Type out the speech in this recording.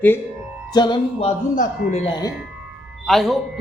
हे चलन वाजून दाखवलेलं आहे. I hope.